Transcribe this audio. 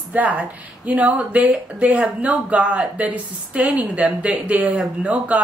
That, you know, they have no God that is sustaining them. They have no God.